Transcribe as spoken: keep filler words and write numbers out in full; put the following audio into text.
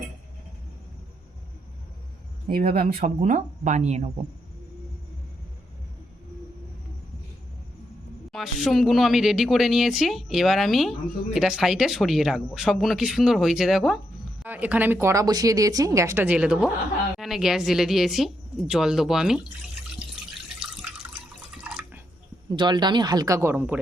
এইভাবে আমি সবগুলো বানিয়ে নেব। মাশরুমগুলো আমি রেডি করে নিয়েছি। এবার আমি এটা সাইডে সরিয়ে রাখবো। সবগুলো কি সুন্দর হয়েছে দেখো। এখানে আমি কড়া বসিয়ে দিয়েছি, গ্যাসটা জেলে দেবো। এখানে গ্যাস জেলে দিয়েছি, জল দেবো আমি। জলটা আমি হালকা গরম করে।